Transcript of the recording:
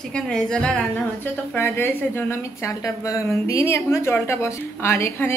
Chicken rezala রান্না হচ্ছে। তো ফ্রায়েড রাইসের জন্য আমি চালটা দিইনি এখনো, জলটা বস। আর এখানে